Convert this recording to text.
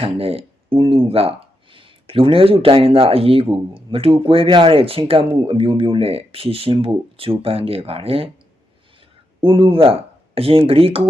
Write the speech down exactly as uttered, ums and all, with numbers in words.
ခံတဲ့ဦးနုကလူနည်းစုတိုင်းရင်းသားအရေးကိုမတူကွဲပြားတဲ့ချဉ်းကပ်မှုအမျိုးမျိုးနဲ့ဖြေရှင်းဖို့ကြိုးပမ်းခဲ့ပါတယ်။ဦးနုကအရင်ကတိက